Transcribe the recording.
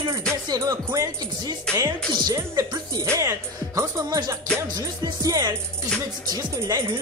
De Seroquel qui existe, elle, qui gèle le plus c'est elle. En ce moment, je regarde juste le ciel, puis je me dis que la lune.